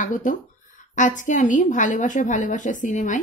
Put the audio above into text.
স্বাগত। আজকে আমি ভালোবাসা ভালোবাসা সিনেমায়।